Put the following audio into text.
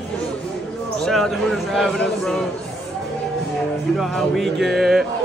Shout out to Hooters for having us, bro. You know how we get.